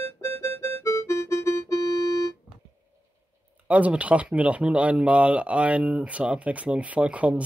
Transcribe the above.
Also betrachten wir doch nun einmal ein zur Abwechslung vollkommen